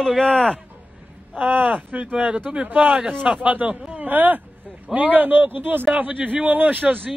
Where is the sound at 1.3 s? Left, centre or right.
Right.